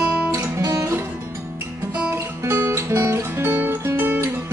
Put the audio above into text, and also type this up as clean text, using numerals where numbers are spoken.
(no speech)